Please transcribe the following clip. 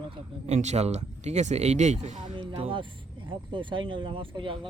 ইনশাল্লাহ। ঠিক আছে, এইটাই। আমি নামাজ হক তো চাই না, নামাজ পড়ি আল্লাহ।